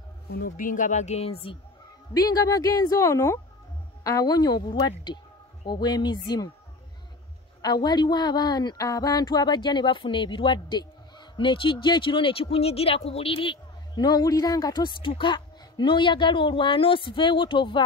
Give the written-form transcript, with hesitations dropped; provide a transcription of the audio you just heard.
Ono Bbinga Bagenzi. Bbinga Bagenzi ono awonya obulwadde obw'emizimu. Waliwo abantu abajja ne bafuna ebirwadde, ne kijja ekiro ne kikunyigira ku buliri, n'owulira nga tosituka, n'oyagala olwana osiveewo tova.